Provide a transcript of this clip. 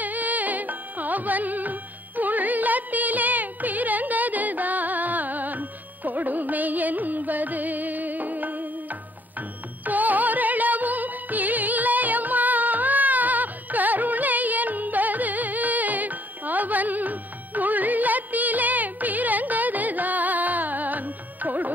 அவன் உள்ளத்திலே பிறந்ததுதான் கொடுமை என்பது. ஓரளவும் இல்லையம்மா கருணை என்பது அவன் உள்ளத்திலே பிறந்ததுதான்.